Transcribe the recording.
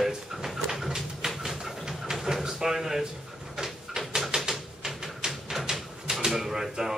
Times finite. I'm going to write down.